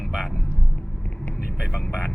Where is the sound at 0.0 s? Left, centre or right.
Centre.